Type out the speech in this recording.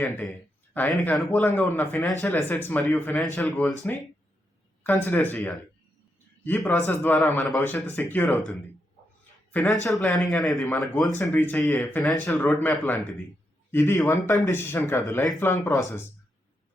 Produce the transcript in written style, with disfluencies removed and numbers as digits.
అంటే ఆయనకి అనుకూలంగా ఉన్న ఫినాన్షియల్ అసెట్స్ మరియు ఫినాన్షియల్ గోల్స్ని కన్సిడర్ చేయాలి. ఈ ప్రాసెస్ ద్వారా మన భవిష్యత్తు సెక్యూర్ అవుతుంది. ఫినాన్షియల్ ప్లానింగ్ అనేది మన గోల్స్ని రీచ్ అయ్యే financial road map లాంటిది. ఇది one time decision కాదు, life long process.